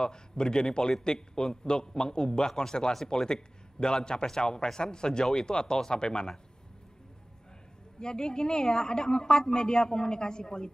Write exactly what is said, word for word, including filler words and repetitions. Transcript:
Bargaining politik untuk mengubah konstelasi politik dalam capres-cawapresan sejauh itu atau sampai mana? Jadi gini ya, ada empat media komunikasi politik.